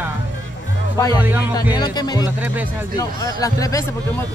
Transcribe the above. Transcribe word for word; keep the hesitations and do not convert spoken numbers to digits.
Vaya, digamos que, lo que me o las tres veces al día. No, las tres veces porque